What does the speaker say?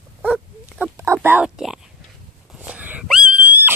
About that.